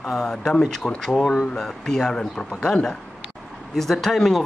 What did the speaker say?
Damage control, PR and propaganda is the timing of.